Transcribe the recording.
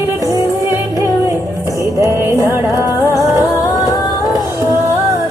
ঢেউয়ে ঢেউয়ে দেয় নাড়া।